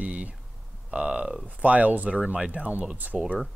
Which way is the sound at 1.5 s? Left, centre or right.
Right.